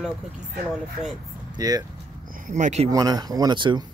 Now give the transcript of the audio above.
No, Cookie's still on the fence. Yeah. You might keep one or two.